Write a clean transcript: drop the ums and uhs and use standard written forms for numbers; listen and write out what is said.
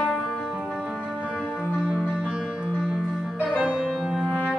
(no speech)